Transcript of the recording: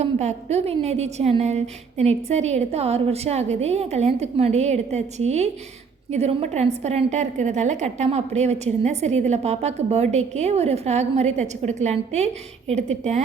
Welcome back to Vinnathi channel. இந்த net sorry எடுத்து 6 வருஷம் ஆகுது. என் கல்யாணத்துக்கு முன்னாடியே எடுத்தாச்சு. இது ரொம்ப டிரான்ஸ்பரண்ட்டாக இருக்கிறதால கட்டாமல் அப்படியே வச்சுருந்தேன். சரி, இதில் பாப்பாவுக்கு பர்த்டேக்கு ஒரு ஃப்ராக் மாதிரி தைச்சி கொடுக்கலான்ட்டு எடுத்துட்டேன்.